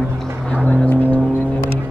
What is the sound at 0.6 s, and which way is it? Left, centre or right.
Vehicle, left.